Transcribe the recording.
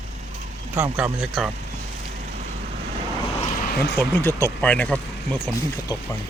ท่ามกลางบรรยากาศ เหมือนฝนเพิ่งจะตกไปนะครับ เมื่อฝนเพิ่งจะตกไป